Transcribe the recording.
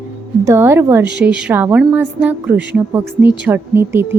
દર વર્ષે શ્રાવણ માસના કૃષ્ણ પક્ષની છઠની તિથિ.